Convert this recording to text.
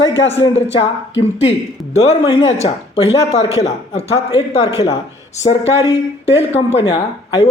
Gas सिलेंडरच्या किमती दर महिन्याच्या पहिल्या तारखेला, अर्थात 1 तारखेला सरकारी तेल कंपन्या.